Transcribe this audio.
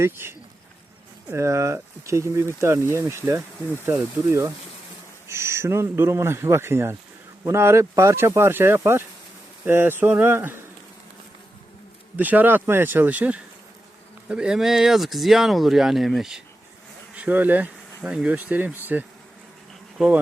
Kekin bir miktarını yemişler. Bir miktarı duruyor. Şunun durumuna bir bakın yani. Bunu arı parça parça yapar. Sonra dışarı atmaya çalışır. Tabii emeğe yazık. Ziyan olur yani emek. Şöyle ben göstereyim size. Kova.